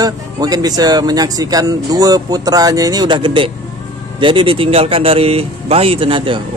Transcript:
Mungkin bisa menyaksikan dua putranya ini udah gede. Jadi ditinggalkan dari bayi ternyata.